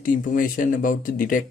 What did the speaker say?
Information about the direct.